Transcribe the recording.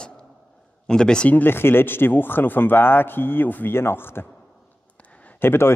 und eine besinnliche letzte Woche auf dem Weg hin auf Weihnachten. Hebt euch.